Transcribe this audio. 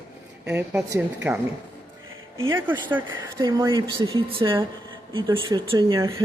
pacjentkami. I jakoś tak w tej mojej psychice i doświadczeniach.